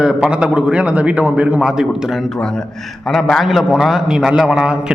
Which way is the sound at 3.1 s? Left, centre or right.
Centre.